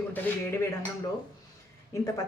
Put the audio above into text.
ఉంటుంది వేడి వేడి అన్నంలో. ఇంత.